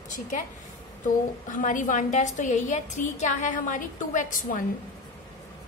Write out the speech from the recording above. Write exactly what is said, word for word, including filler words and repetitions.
ठीक है, तो हमारी वन डैश तो यही है, थ्री क्या है हमारी to x one.